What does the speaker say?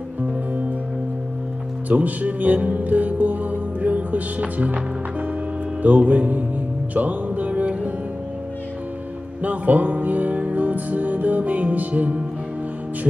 总是面对过任何事件都伪装的人，那谎言如此的明显，却。